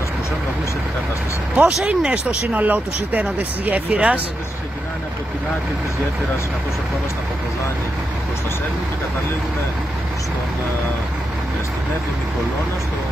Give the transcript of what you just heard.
Προσέχουμε να δούμε σε τι κατάσταση. Πόσα είναι στο σύνολό τους οι τένοντες της γέφυρας; Οι τένοντες ξεκινάνε από την άκρη της γέφυρας καθώς ερχόμαστε από Κοζάνη προς τα Σέλινη και καταλήγουμε στην 7η κολόνα, στο